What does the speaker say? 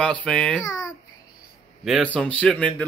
Fan. There's some shipment.